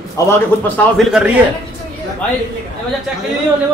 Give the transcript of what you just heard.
अब आके खुद पछतावा फील कर रही है। भाई चेक करिए।